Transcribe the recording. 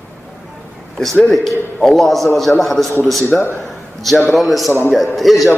Eslaylik, Alloh azza va jalla hadis qudusiyda Jabroil alayhissalomga aytdi: "Ey.